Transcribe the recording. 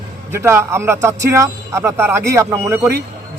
যেটা আমরা চাচ্ছি না, আপনার তার আগেই আপনার মনে করি।